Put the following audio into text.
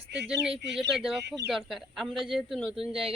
স্বাস্থ্যের জন্য এই পুজোটা দেওয়া খুব দরকার। আমরা যেহেতু নতুন জায়গা।